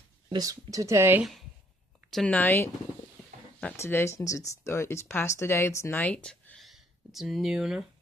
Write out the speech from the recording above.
This today, tonight, not today since it's past today, it's night, it's noon.